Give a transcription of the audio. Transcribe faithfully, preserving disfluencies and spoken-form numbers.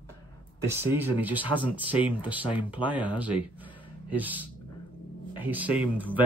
This season, he just hasn't seemed the same player, has he? His, he seemed very